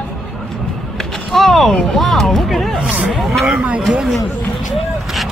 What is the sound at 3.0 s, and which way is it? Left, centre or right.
Speech, centre.